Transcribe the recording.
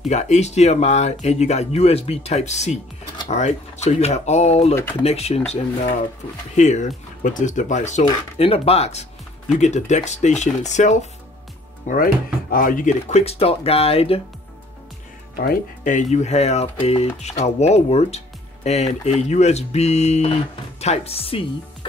You got HDMI, and you got USB Type-C. All right, so you have all the connections in here with this device. So in the box, you get the DeckStation itself. All right, you get a quick start guide. All right, and you have a wall wart and a USB Type-C